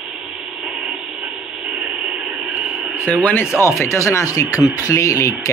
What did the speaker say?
So when it's off, it doesn't actually completely